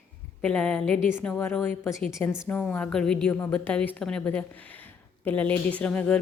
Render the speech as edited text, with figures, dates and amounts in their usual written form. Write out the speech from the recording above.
પહેલાં લેડીઝનો વારો હોય, પછી જેન્ટ્સનો. હું આગળ વિડીયોમાં બતાવીશ તમને બધા. પહેલાં લેડીઝ રમે.